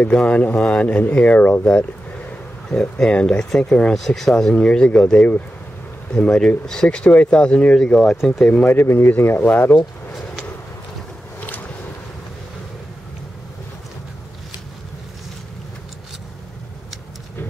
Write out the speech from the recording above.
Gone on an arrow that, and I think around 6,000 years ago, they might have, 6,000 to 8,000 years ago, I think they might have been using atlatl.